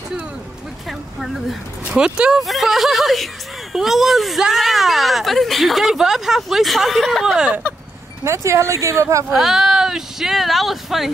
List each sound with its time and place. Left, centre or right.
0.8 s a sound: centre
2.0 s speech: centre
2.4 s speech: centre
8.2 s speech: right
9.3 s speech: centre